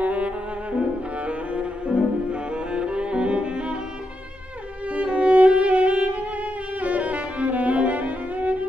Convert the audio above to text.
(no speech)